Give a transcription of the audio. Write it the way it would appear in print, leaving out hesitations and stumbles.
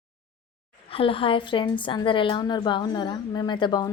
Hello hi friends, అందరు ఎలా ఉన్నారు? బాగున్నారా? మేమైతే బాగున్నాం.